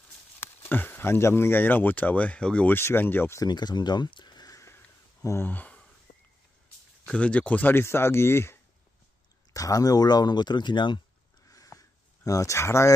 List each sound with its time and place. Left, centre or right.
0.4 s speech: left
2.7 s speech: left
3.4 s speech: left
5.2 s speech: left
5.5 s speech: left
7.2 s speech: centre; by 8.5 s left
9.5 s speech: left
11.4 s a sound: left
12.3 s speech: left